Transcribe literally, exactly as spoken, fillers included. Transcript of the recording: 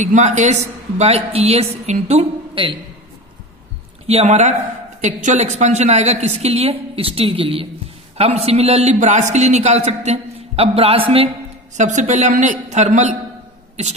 Sigma S by E S into L. ये हमारा actual expansion आएगा किसके लिए, स्टील के लिए। हम सिमिलरली ब्रास के लिए निकाल सकते हैं। अब ब्रास में सबसे पहले हमने थर्मल।